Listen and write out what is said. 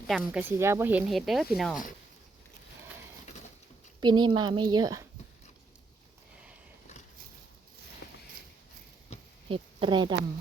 ดำกะสิแล้วบ่เห็นเห็ดเด้อพี่น้อง ปีนี้มาไม่เยอะ เห็ดแตรดำ